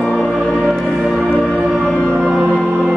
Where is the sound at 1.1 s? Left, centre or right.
Centre.